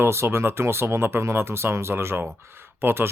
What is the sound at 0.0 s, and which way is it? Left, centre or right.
Speech, right.